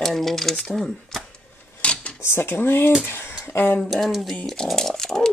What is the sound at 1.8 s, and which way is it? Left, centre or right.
Dishes, left.